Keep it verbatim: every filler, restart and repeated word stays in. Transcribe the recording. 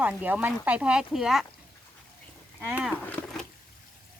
ก่อนเดี๋ยวมันไปแพร่เชื้อ อ้าว